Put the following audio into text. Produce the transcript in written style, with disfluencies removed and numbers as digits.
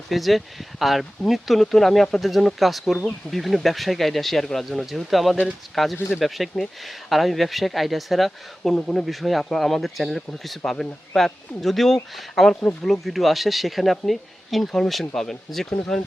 পেজে। আর নিত্য নতুন আমি আপনাদের জন্য কাজ করব বিভিন্ন ব্যবসায়িক আইডিয়া শেয়ার করার জন্য। যেহেতু আমাদের কাজ হয়েছে ব্যবসায়িক নিয়ে, আর আমি ব্যবসায়িক আইডিয়া ছাড়া অন্য কোনো বিষয়ে আপনার আমাদের চ্যানেলে কোনো কিছু পাবেন না। বা যদিও আমার কোনো ব্লগ ভিডিও আসে, সেখানে আপনি ইনফরমেশন পাবেন, যে কোনো ধরনের।